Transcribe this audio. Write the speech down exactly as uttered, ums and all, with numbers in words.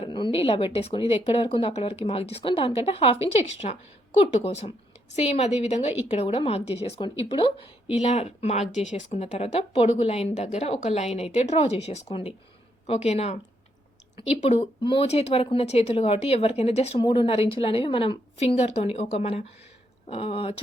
నుండి ఇలా పెట్టేసుకొని ఇది ఎక్కడి వరకు ఉందో అక్కడ వరకు మార్క్ చేసుకొని దానికంటే half inch extra కుట్టు కోసం. సేమ్ అదే విధంగా ఇక్కడ కూడా మార్క్ చేసేసుకోండి. ఇప్పుడు ఇలా మార్క్ చేసేసుకున్న తర్వాత పొడుగు లైన్ దగ్గర ఒక లైన్ అయితే డ్రా చేసేసుకోండి. ఓకేనా? ఇప్పుడు మోచేతి వరకు ఉన్న చేతులు కాబట్టి ఎవరికైనా జస్ట్ మూడున్నర ఇంచులు అనేవి మనం ఫింగర్తోని ఒక మన.